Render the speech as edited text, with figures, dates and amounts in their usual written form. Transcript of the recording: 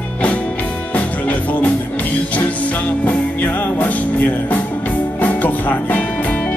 Telefon milczy, zapomniałaś mnie, kochanie.